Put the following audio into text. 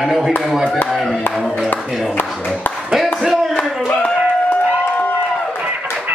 I know he doesn't like that name anymore, but I can't help myself. Vance Hilliard, everybody!